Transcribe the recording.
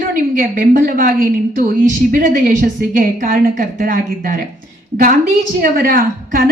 ನಿಮಗೆ ಬೆಂಬಲವಾಗಿ ನಿಂತು ಈ ಶಿಬಿರದ ಯಶಸ್ಸಿಗೆ ಕಾರಣಕರ್ತರಾಗಿದ್ದಾರೆ. ಗಾಂಧೀಜಿಯವರ.